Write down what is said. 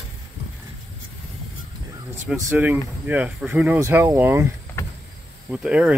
It's been sitting, yeah, for who knows how long with the air.